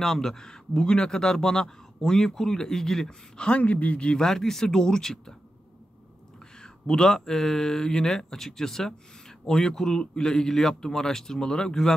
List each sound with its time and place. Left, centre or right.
0.0 s speech: centre
3.5 s speech: left
4.2 s speech: centre
6.6 s speech: left